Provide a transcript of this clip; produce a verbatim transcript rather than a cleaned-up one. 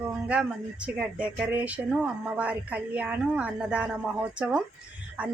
మంచిగా డెకరేషను, అమ్మవారి కళ్యాణం, అన్నదాన మహోత్సవం.